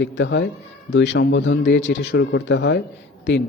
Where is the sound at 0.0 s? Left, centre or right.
Left.